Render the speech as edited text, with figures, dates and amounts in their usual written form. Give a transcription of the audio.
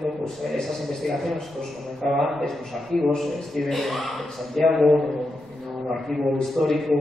Pois, esas investigacións que os comentaba antes nos arquivos. Estive en Santiago, no arquivo histórico.